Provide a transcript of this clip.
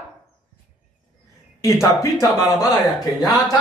Itapita barabara ya Kenyatta.